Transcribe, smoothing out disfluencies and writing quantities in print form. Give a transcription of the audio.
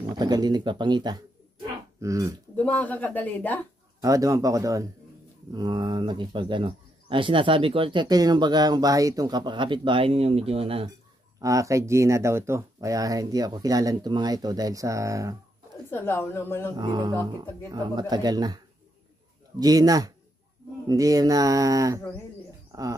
Matagal din nagpapangita. Dumaan ka kadalida? Oo, dumaan pa ako doon. Nakipag ano. Ay, sinasabi ko, kaninong baga ang bahay itong kapitbahay ninyo medyo na kay Gina daw ito. Kaya hindi ako kilala nitong mga ito dahil sa Sa lao naman ang hindi nagkakita-kita. Matagal na. Gina, hindi na Rogelio.